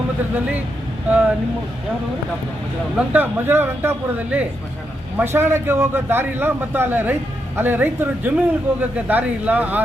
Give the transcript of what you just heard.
ಸಮುದ್ರದಲ್ಲಿ ನಿಮ್ಮ ಯಾವುದು ಮಜರಾ ವೆಂಕಟಾಪುರದಲ್ಲಿ ಮಶಾಣಕ್ಕೆ ಹೋಗೋ ದಾರಿ ಇಲ್ಲ ಮತ್ತು ಅಲ್ಲಿ ರೈತರ ಜಮೀನಿಗೆ ಹೋಗೋಕ್ಕೆ ದಾರಿ ಇಲ್ಲ. ಆ.